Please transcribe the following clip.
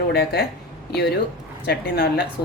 കൂടെയൊക്കെ ഈ ഒരു ചട്നി നല്ല.